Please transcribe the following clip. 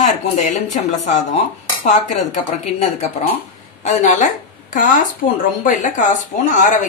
இருக்கும் இந்த எலுமிச்சம்பழ சாதம் பார்க்கறதுக்கு அப்புறம், கிண்ணதுக்கு அப்புறம். அதனால 1/4 ஸ்பூன், ரொம்ப இல்லை, 1/4 ஸ்பூன் ஆற.